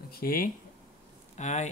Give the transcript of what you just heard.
Okay, I